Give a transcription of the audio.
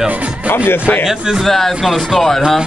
else. I'm just saying. I guess this is how it's gonna start, huh?